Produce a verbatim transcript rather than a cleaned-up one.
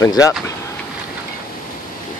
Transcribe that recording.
Opens up.